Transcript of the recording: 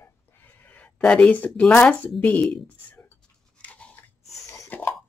That is glass beads.